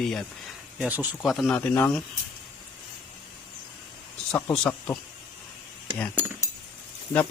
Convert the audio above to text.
Yan. Kaya susukatan natin ng sakto-sakto. Yan. Dapat.